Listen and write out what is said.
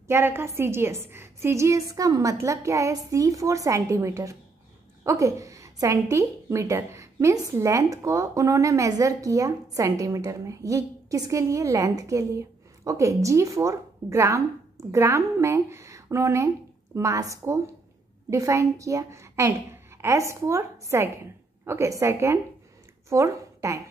क्या रखा? CGS। CGS का मतलब क्या है? C for centimetre, okay, centimetre means length को उन्होंने मेजर किया सेंटीमीटर में। ये किसके लिए? लेंथ के लिए। Okay, G for gram, gram में उन्होंने मास को डिफाइन किया। And S for second, okay, second for time.